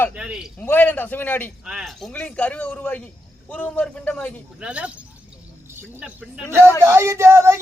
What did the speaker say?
சரி. 3000 தசமி நாடி உங்களையும் கருவை உருவாகி உருவம் பிண்டமாகி. என்னது? பிண்ட பிண்ட. தாய் தேவகி.